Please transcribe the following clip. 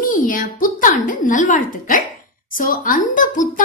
இனிய புத்தாண்டு நல்வாழ்த்துக்கள். சோ அந்த புத்தாண்டு